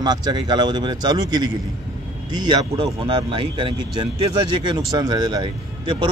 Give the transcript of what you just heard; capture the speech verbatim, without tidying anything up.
मागच्या काही कालावधीमध्ये चालू केली गेली, ती यापुढं होणार नाही, कारण की जनतेचं जे काही नुकसान झालेलं आहे ते परत.